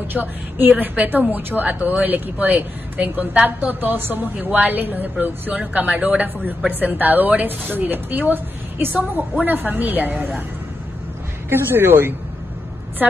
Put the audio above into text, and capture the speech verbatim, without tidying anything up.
Mucho y respeto mucho a todo el equipo de, de En Contacto. Todos somos iguales, los de producción, los camarógrafos, los presentadores, los directivos, y somos una familia de verdad. ¿Qué sucedió hoy?